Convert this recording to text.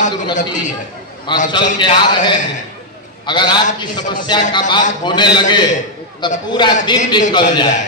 दुर्गति है। वहां चल के आ रहे हैं, अगर आपकी समस्या का बात होने लगे तो पूरा दिन निकल जाए।